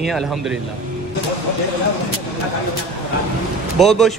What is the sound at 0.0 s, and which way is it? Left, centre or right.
Speech, centre.